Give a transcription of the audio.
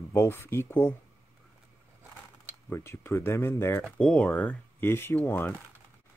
Both equal, but you put them in there, or if you want,